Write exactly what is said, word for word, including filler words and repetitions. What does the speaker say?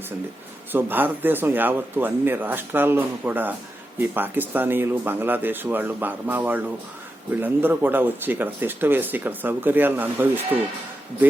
So భారతదేశం యావత్తు అన్ని రాష్ట్రాల్లోనూ కూడా ఈ పాకిస్తానీయులు, బంగ్లాదేశ్ వాళ్ళు, బర్మా వాళ్ళు, వీళ్ళందరూ కూడా వచ్చి ఇక్కడ తిష్ట వేసి ఇక్కడ సౌకర్యాలను అనుభవిస్తూ.